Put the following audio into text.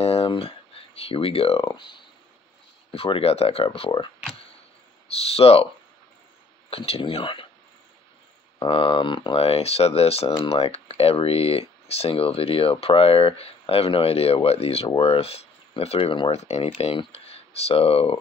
Here we go. We've already got that card before. So, continuing on. I said this in like every single video prior. I have no idea what these are worth, if they're even worth anything. So,